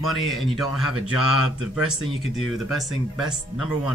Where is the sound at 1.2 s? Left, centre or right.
Left.